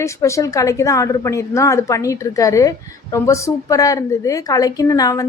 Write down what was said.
Special கலக்கி தான் order பண்ணியிருந்தோம். அது பண்ணிகிட்டு இருக்காரு. ரொம்ப சூப்பராக இருந்தது. கலக்கின்னு நான் வந்து.